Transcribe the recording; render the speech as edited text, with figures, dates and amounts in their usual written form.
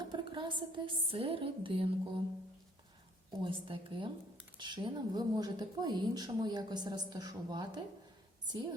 Прикрасити серединку. Ось таким чином ви можете по-іншому якось розташувати ці.